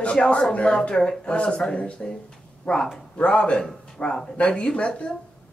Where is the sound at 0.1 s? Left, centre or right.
Left.